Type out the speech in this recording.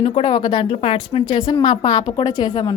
నేను కూడా ఒక దాంట్లో పార్టిసిపేట్ చేశాను, మా పాప కూడా చేసామన్నమాట.